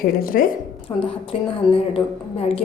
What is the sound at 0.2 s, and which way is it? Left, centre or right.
Speech, left.